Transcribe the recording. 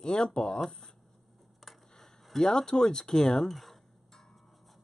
Amp off. The Altoids can.